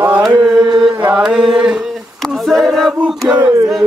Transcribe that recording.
Ae, ae, tuserebuke.